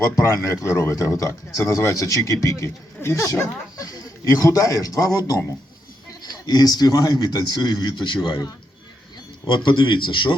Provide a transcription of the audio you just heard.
От правильно, як ви робите, отак. Це називається чікі-піки. І все. І худаєш два в одному. І співаємо, і танцюємо, і відпочиваємо. От подивіться, що.